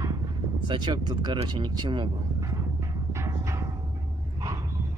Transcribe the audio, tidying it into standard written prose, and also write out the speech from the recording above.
Сачок тут, короче, ни к чему был.